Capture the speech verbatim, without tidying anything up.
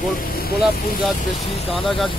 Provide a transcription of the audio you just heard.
গোলাপ ফুল গাছ বেশি, গাঁদা গাছ।